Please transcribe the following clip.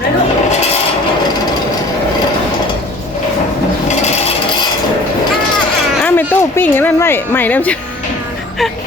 อ่ะแม่ตู้ปิ้งอันนั้นไว้ใหม่แล้วจ้ะ.